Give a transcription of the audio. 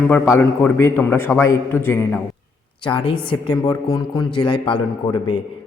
পালন করবে তোমরা সবাই একটু জেনে নাও। 4ই সেপ্টেম্বর কোন কোন জেলায় পালন করবে?